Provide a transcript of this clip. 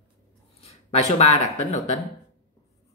Bài số 3 đặc tính độ tính.